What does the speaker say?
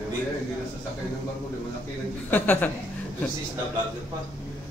Hindi na sasakay ng barko, di malaki ng kita. Sis na vlogger pa.